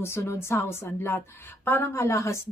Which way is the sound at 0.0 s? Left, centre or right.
Left.